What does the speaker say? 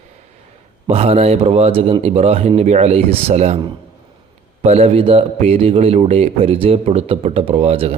മഹാനായ പ്രവാചകൻ ഇബ്രാഹിം നബി അലൈഹിസ്സലാം പലവിധ പേരുകളിലൂടെ പരിചയപ്പെടുത്തപ്പെട്ട പ്രവാചകൻ.